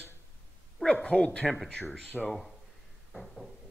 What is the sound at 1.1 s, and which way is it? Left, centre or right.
Speech, left.